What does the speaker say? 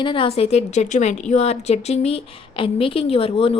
మీనరాశి అయితే judgement, you are judging me and making your own.